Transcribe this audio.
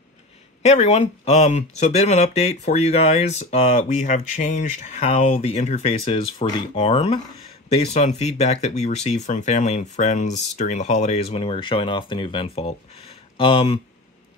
Hey everyone, so a bit of an update for you guys. We have changed how the interface is for the arm based on feedback that we received from family and friends during the holidays when we were showing off the new Ventvault.